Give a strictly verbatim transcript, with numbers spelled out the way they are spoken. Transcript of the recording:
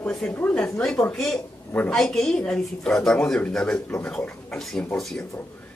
Pues en Runas, ¿no? ¿Y por qué Bueno, hay que ir a visitar? Tratamos de brindarles lo mejor, al cien por ciento.